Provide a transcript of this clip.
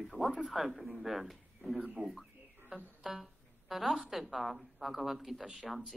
What is happening there in this book? და რა ხდება ბაგავად-გიტაში ამ?